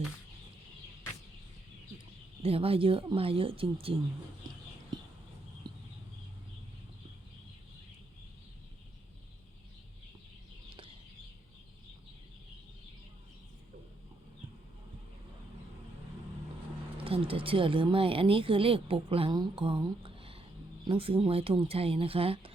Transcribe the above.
แต่ว่าเยอะมาเยอะจริงๆ ท่านจะเชื่อหรือไม่ อันนี้คือเลขปกหลังของ หนังสือหวยธงชัยนะคะ